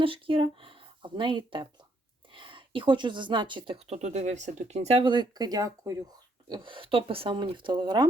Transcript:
Шкіра, а в неї тепла. І хочу зазначити, хто додивився до кінця, велике дякую, хто писав мені в Телеграм.